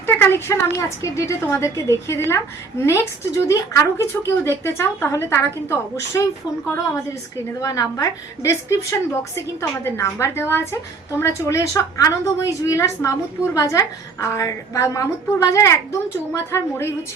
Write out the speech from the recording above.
একটা কালেকশন আমি আজকের ডেটে তোমাদেরকে দেখিয়ে দিলাম। নেক্সট যদি আরো কিছু কেউ দেখতে চাও তাহলে তারা কিন্তু অবশ্যই ফোন করো আমাদের স্ক্রিনে দেওয়া নাম্বার, ডেসক্রিপশন বক্সে কিন্তু আমাদের নাম্বার দেওয়া আছে। তোমরা চলে এসো আনন্দময়ী জুয়েলার্স, মামুদপুর বাজার। আর বা মামুদপুর বাজার একদম চৌমাথার মোড়েই হচ্ছে।